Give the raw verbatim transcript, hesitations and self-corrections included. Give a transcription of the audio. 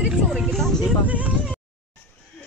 Sorry kita. Hindi pa.